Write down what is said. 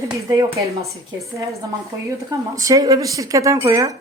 Bizde yok elma sirkesi. Her zaman koyuyorduk ama. Şey, öbür sirkeden koyar.